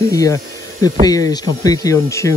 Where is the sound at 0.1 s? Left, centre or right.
Centre.